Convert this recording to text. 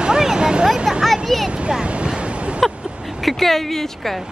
Море называется овечка. Какая овечка?